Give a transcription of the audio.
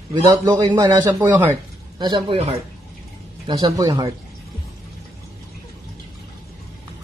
Without looking, ma, nasan po yung heart? Nasaan po yung heart? Nasaan po yung heart?